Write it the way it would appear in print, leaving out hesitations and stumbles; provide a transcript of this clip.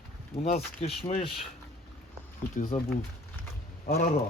У нас кишмиш, тут я забув, Арарат.